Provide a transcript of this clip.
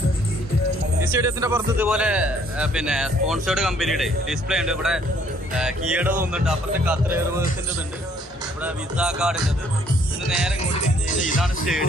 ഈ സ്റ്റേഡിയത്തിന്റെ പുറത്ത് ഇതുപോലെ പിന്നെ സ്പോൺസേഡ് കമ്പനിയുടെ ഡിസ്പ്ലേ ഉണ്ട്. ഇവിടെ കിയയുടെ തോന്നുന്നുണ്ട്, അപ്പുറത്തെ ഖത്തർ എയർവേസിന്റെ ഉണ്ട്, ഇവിടെ വിസ കാർഡിന്റെത്. പിന്നെ നേരെ ഇങ്ങോട്ട് തിരിഞ്ഞ് കഴിഞ്ഞാൽ ഇതാണ് സ്റ്റേഡിയം.